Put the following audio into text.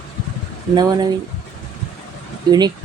नवनवीन युनिक.